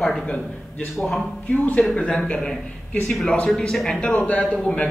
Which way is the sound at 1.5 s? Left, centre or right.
Left.